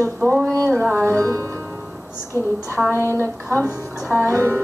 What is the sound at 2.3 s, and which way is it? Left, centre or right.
Speech, left.